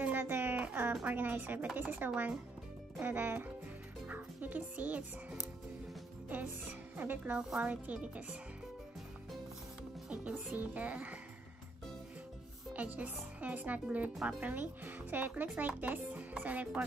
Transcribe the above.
Another organizer, but this is the one that you can see it's a bit low quality because you can see the edges and it's not glued properly. So it looks like this. So there are four.